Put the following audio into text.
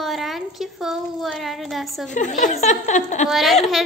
Horário que for o horário da sobremesa, o horário.